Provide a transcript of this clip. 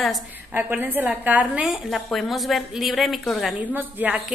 Acuérdense, la carne la podemos ver libre de microorganismos, ya que